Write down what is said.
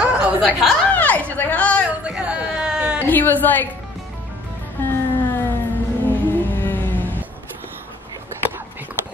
I was like, hi! She's like, hi. I was like, hi. And he was like, hi. Look at that big